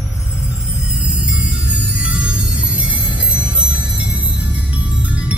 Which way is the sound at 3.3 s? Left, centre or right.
Centre.